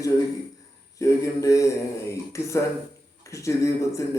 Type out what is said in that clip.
ചോദിക്കേണ്ടത് കിസാൻ കൃഷി ദീപത്തിന്റെ.